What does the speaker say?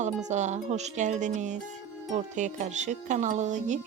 Kanalımıza hoş geldiniz. Ortaya Karışık kanalı.